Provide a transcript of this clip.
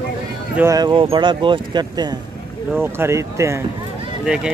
जो है वो बड़ा गोश्त करते हैं, लोग ख़रीदते हैं। देखें।